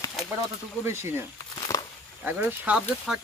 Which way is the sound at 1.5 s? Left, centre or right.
Left.